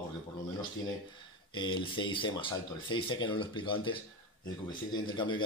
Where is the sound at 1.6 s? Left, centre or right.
Centre.